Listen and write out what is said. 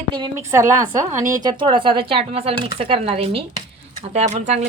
घेतली मी मिक्सरला असं आणि याच्यात थोडासा आता चाट मसाला मिक्स करणार आहे मी. आता आपण चांगले.